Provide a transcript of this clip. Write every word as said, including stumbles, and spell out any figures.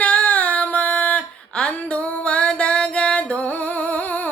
ನಾಮ ಅಂದು ಒದಗದು.